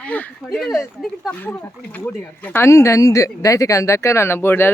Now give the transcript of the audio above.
ಅಂದ್ ಅಂದ್ ದೈತಕ ದಕ್ಕರನ ಬೋರ್ಡ್.